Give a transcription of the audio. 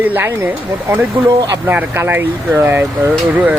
এই লাইনে মোট অনেকগুলো আপনার কালাই।